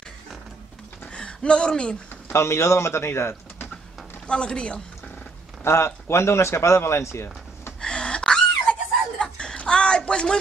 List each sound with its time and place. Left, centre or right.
1.1 s speech: centre
2.3 s speech: left
4.3 s a woman's voice: centre
5.6 s speech: left
7.8 s a sound: centre
9.2 s laughter: centre
9.6 s a sound: centre